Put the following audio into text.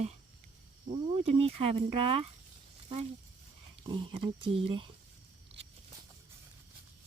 โอ้ยจะมีไข่เป็นรา ไป นี่กำลังจีเลย